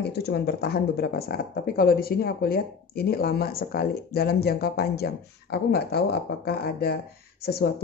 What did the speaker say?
Itu cuma bertahan beberapa saat. Tapi kalau di sini aku lihat ini lama sekali dalam jangka panjang. Aku nggak tahu apakah ada sesuatu.